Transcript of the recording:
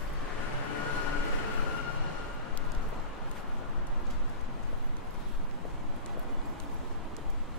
(no speech)